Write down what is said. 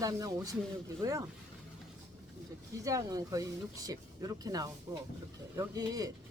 단면 56이고요. 이제 기장은 거의 60 이렇게 나오고, 이렇게 여기.